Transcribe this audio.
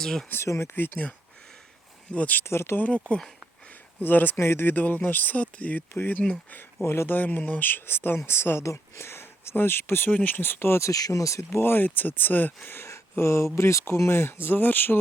Вже 7 квітня 2024 року. Зараз ми відвідували наш сад і відповідно оглядаємо наш стан саду. Значить, по сьогоднішній ситуації, що у нас відбувається, це обрізку ми завершили.